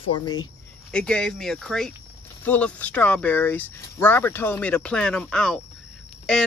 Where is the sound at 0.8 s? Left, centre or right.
Centre.